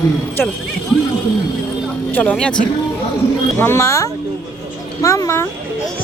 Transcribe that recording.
চলো চলো, আমি আছি। মাম্মা মাম্মা।